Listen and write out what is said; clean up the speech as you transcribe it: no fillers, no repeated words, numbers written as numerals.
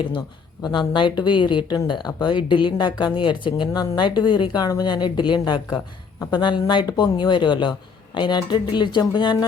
അപ്പോൾ നന്നായിട്ട് വീറിയിട്ടുണ്ട്. അപ്പോൾ ഇഡ്ഡലി ഉണ്ടാക്കാമെന്ന് വിചാരിച്ചു. ഇങ്ങനെ നന്നായിട്ട് വീറി കാണുമ്പോൾ ഞാൻ ഇഡ്ഡലി ഉണ്ടാക്കുക. അപ്പോൾ നന്നായിട്ട് പൊങ്ങി വരുമല്ലോ. അതിനായിട്ട് ഇഡ്ഡലി ചെമ്പ് ഞാൻ